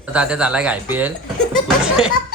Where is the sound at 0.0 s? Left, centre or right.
Centre.